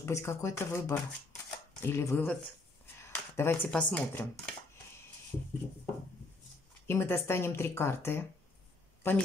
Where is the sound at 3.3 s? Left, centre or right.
Left.